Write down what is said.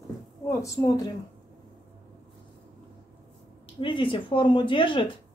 Вот, смотрим. Видите, форму держит.